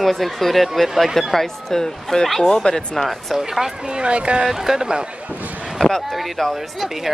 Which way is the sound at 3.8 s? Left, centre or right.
Right.